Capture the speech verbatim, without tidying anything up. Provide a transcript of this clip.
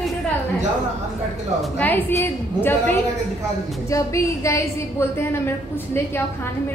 Video डालना है। जाओ ना, आम काट के लाओ। गाइस ये जब भी दिखा दीजिए, जब भी गाइस ये बोलते हैं ना मेरे को कुछ लेके आओ खाने में।